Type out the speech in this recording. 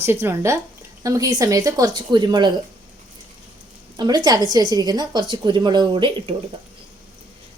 ആവശ്യത്തിനുണ്ട്. നമുക്ക് ഈ സമയത്ത് കുറച്ച് കുരുമുളക്, നമ്മൾ ചതച്ച് വെച്ചിരിക്കുന്ന കുറച്ച് കുരുമുളക് കൂടി ഇട്ട് കൊടുക്കാം.